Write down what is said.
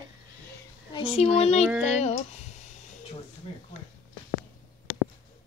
I see one right there. Jordan, come here, quick.